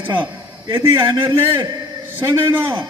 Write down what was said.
यदि हामीहरूले समयमा।